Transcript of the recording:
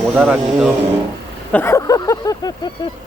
모자랍니다.